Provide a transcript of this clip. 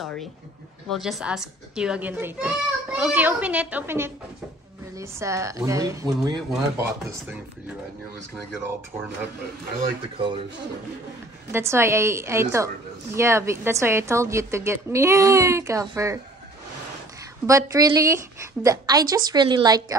Sorry. We'll just ask you again later. Okay, open it, open it. I'm really sad. When I bought this thing for you, I knew it was gonna get all torn up, but I like the colors. So. That's why I told It is what it is. Yeah, that's why I told you to get me cover. But really, I just really like.